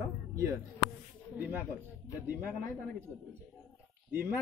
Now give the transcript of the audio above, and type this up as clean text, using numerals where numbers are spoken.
ଇଏ ଅଛି, ଦିମାଗ ଅଛି। ଯଦି ଦିମାଗ ନାହିଁ, ତାହେଲେ କିଛି କରିପାରିବନି। ଦିମାଗ।